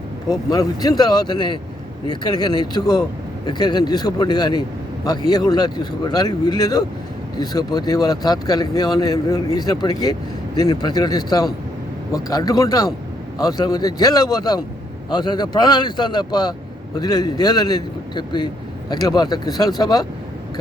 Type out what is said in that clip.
మనకు ఇచ్చిన తర్వాతనే ఎక్కడికైనా ఇచ్చుకో, ఎక్కడికైనా తీసుకుపోండి, కానీ మాకు ఇవ్వకుండా తీసుకుపోవడానికి వీల్లేదు. తీసుకుపోతే వాళ్ళ తాత్కాలికంగా ఏమైనా చేసినప్పటికీ దీన్ని ప్రతిఘటిస్తాం, ఒక అడ్డుకుంటాం, అవసరమైతే జైల్లోకి పోతాం, అవసరమైతే ప్రాణాలు ఇస్తాం తప్ప వదిలేది లేదనేది చెప్పి అఖిల భారత కిసాన్ సభ.